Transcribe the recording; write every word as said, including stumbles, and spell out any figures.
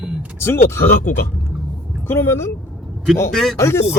증거 다 갖고 가. 그러면은 근데 어, 알겠어.